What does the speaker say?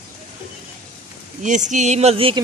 ये इसकी यही मर्जी है कि।